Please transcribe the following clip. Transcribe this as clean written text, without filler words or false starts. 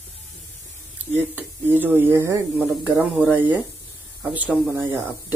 ये जो ये है मतलब गर्म हो रहा है ये, अब इसको हम बनाएंगे। आप।